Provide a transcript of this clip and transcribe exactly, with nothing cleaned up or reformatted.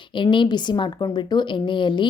ಎಣ್ಣೆ ಬಿಸಿ ಮಾಡ್ಕೊಂಡ್ಬಿಟ್ಟು ಎಣ್ಣೆಯಲ್ಲಿ.